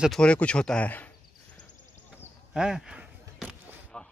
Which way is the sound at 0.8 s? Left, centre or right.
Left.